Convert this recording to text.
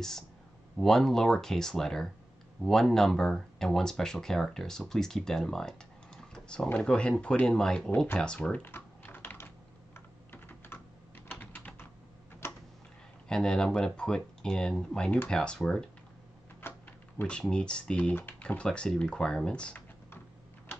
One lowercase letter, one number, and one special character. So please keep that in mind. So I'm going to go ahead and put in my old password. And then I'm going to put in my new password, which meets the complexity requirements.